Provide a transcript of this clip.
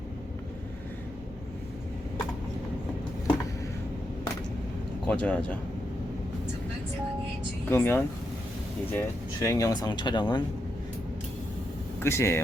꺼줘야죠. 끄면 이제 주행 영상 촬영은 끝이에요.